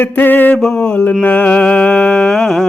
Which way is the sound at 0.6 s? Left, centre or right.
Centre.